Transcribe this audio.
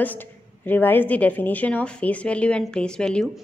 First, revise the definition of face value and place value.